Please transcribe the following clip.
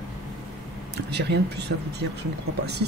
J'ai rien de plus à vous dire, je ne crois pas. Si,